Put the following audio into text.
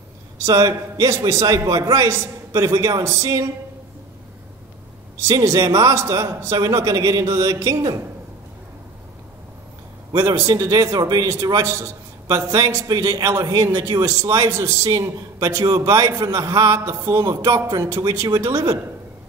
So, yes, we're saved by grace, but if we go and sin, sin is our master, so we're not going to get into the kingdom. Whether it's sin to death or obedience to righteousness. But thanks be to Elohim that you were slaves of sin, but you obeyed from the heart the form of doctrine to which you were delivered.